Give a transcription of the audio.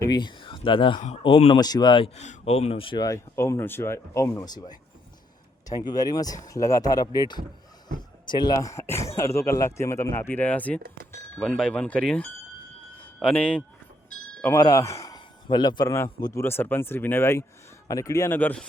એવી દાદા, ઓમ નમઃ શિવાય, ઓમ નમઃ શિવાય, ઓમ નમઃ શિવાય, ઓમ નમઃ શિવાય. Thank you very much. લગાતાર update છેલ્લા અડધો કલાકથી અમે તમને આપી રહ્યા છીએ, one by one કરીને. અને અમારા વલ્લભપરના ભૂતપૂર્વ સરપંચ શ્રી વિનયભાઈ અને કીડિયાનગર.